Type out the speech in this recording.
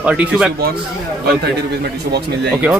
और tissue bag box 130 rupees में tissue box मिल जाएंगे।